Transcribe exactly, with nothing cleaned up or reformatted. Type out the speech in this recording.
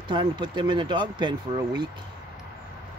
Time to put them in the dog pen for a week.